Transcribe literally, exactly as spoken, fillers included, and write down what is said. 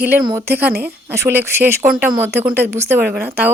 হিলের মধ্যেখানে, আসলে শেষ কোনটা মধ্যে কোনটা বুঝতে পারবে না, তাও।